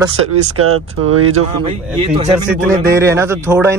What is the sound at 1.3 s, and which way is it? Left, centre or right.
A man's voice, centre.